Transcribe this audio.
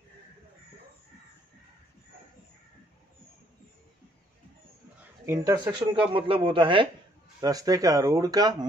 Intersection का मतलब होता है रास्ते का, रोड का।